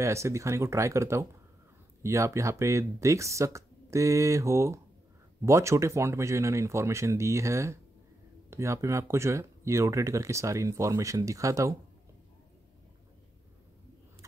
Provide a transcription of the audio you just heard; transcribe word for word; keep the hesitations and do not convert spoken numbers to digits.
ऐसे दिखाने को ट्राई करता हूँ। ये आप यहाँ पे देख सकते हो, बहुत छोटे फॉन्ट में जो इन्होंने इन्फॉर्मेशन दी है। तो यहाँ पे मैं आपको जो है ये रोटेट करके सारी इन्फॉर्मेशन दिखाता हूँ।